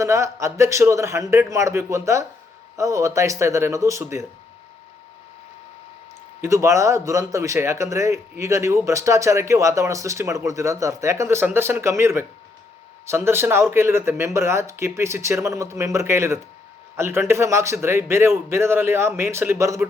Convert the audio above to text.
ಅಧ್ಯಕ್ಷರು ಅದನ್ನು 100 ಮಾಡಬೇಕು ಅಂತ ಒತ್ತಾಯಿಸ್ತಾ ಇದ್ದಾರೆ ಅನ್ನೋದು ಸುದ್ದಿ ಇದೆ. ಇದು ಭಾಳ ದುರಂತ ವಿಷಯ. ಯಾಕಂದರೆ ಈಗ ನೀವು ಭ್ರಷ್ಟಾಚಾರಕ್ಕೆ ವಾತಾವರಣ ಸೃಷ್ಟಿ ಮಾಡ್ಕೊಳ್ತೀರಾ ಅಂತ ಅರ್ಥ. ಯಾಕಂದರೆ ಸಂದರ್ಶನ ಕಮ್ಮಿ ಇರಬೇಕು. ಸಂದರ್ಶನ ಅವ್ರ ಕೈಲಿರುತ್ತೆ, member, KPSC chairman ಮತ್ತು ಮೆಂಬರ್ ಕೈಲಿರುತ್ತೆ. ಅಲ್ಲಿ 25 ಮಾರ್ಕ್ಸ್ ಇದ್ದರೆ ಬೇರೆ ಬೇರೆದರಲ್ಲಿ ಆ ಮೇನ್ಸಲ್ಲಿ ಬರೆದ್ಬಿಟ್ಟು.